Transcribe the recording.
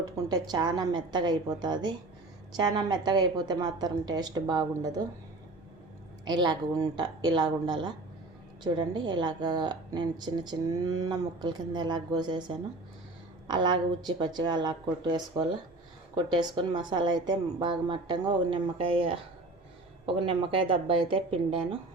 కొట్టుకుంటే చాలా మెత్తగా అయిపోతుంది. చాలా మెత్తగా అయిపోతే మాత్రం టేస్ట్ బాగుండదు. ఇలాగ ఉండాల. చూడండి, ఇలాగ నేను చిన్న చిన్న ముక్కల కింద ఎలా కోసేసాను. అలాగ ఉచ్చి పచ్చిగా అలా కొట్టేసుకోవాలి. కొట్టేసుకొని మసాలా అయితే బాగా మట్టంగా ఒక నిమ్మకాయ దెబ్బ అయితే పిండాను.